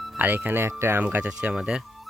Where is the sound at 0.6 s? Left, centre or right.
Right.